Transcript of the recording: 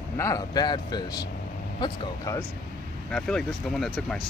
Not a bad fish. Let's go, cuz. And I feel like this is the one that took my